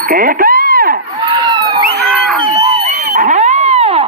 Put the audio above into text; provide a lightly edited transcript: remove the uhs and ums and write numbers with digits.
కేక! ఆహా!